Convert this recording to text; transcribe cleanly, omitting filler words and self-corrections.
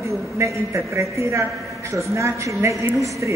Ne interpretira, što znači ne ilustrira.